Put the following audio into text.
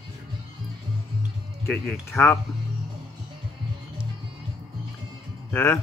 Get your cup. Yeah.